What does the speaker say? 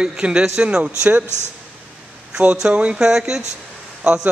Great condition, no chips, full towing package. Also